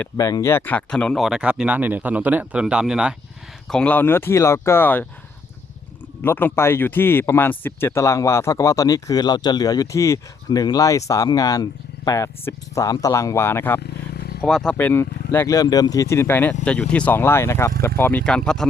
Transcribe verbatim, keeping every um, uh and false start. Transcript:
แบ่งแยกหักถนนออกนะครับนี่นะนี่เนี่ยถนนตัวเนี้ยถนนดำเนี่ยนะ ของเราเนื้อที่เราก็ ลดลงไปอยู่ที่ประมาณ สิบเจ็ด ตารางวา เท่ากับว่าตอนนี้คือเราจะเหลืออยู่ที่ หนึ่ง ไร่ สาม งาน แปดสิบสาม ตารางวานะครับ เพราะว่าถ้าเป็นแรกเริ่มเดิมทีที่ดินแปลงเนี้ยจะอยู่ที่ สอง ไร่นะครับ แต่พอมีการพัฒ